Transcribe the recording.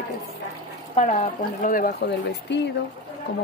Para ponerlo debajo del vestido, como